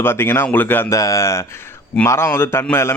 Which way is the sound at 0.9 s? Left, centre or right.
Left.